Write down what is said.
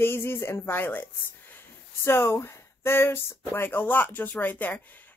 Daisies and violets. So there's like a lot just right there.